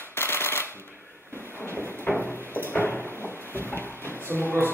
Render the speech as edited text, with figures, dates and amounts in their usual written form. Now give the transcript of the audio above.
Să.